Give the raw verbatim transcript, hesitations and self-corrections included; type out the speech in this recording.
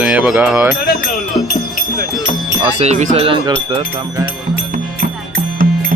हे बघा, होय, असे विसर्जन करतात. थांब, काय बोलतात.